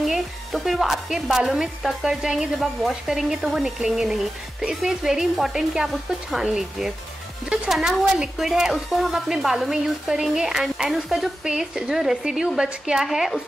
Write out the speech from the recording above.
तो फिर वो आपके बालों में स्टक कर जाएंगे, जब आप वॉश करेंगे तो वो निकलेंगे नहीं। तो इसलिए it's very important कि आप उसको छान लीजिए। जो छना हुआ लिक्विड है उसको हम अपने बालों में यूज़ करेंगे एंड उसका जो पेस्ट, जो रेसिड्यू बच गया है।